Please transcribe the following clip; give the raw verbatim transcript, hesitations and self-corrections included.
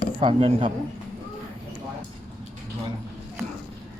ฝากเงินครับ